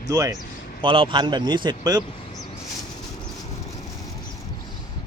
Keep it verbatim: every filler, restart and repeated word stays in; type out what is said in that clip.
ด้วย พอเราพันแบบนี้เสร็จปุ๊บ